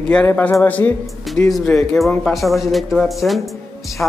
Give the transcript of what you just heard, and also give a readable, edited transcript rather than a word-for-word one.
গিয়ারের পাশাপাশি disc brake এবং পাশাপাশি দেখতে পাচ্ছেন।